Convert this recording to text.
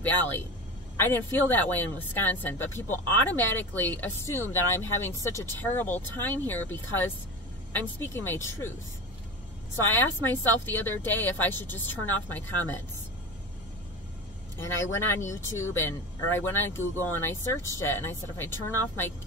Valley. I didn't feel that way in Wisconsin, but people automatically assume that I'm having such a terrible time here because I'm speaking my truth. So I asked myself the other day if I should just turn off my comments. And I went on YouTube or I went on Google and I searched it, and I said, if I turn off my